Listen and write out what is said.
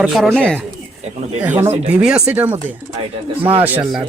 কারণে এখনো বেবি আছে এটার মধ্যে। মাশাআল্লাহ।